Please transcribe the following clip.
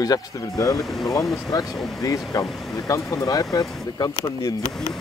Eens even te verduidelijken, we landen straks op deze kant. De kant van de iPad, de kant van die doekie.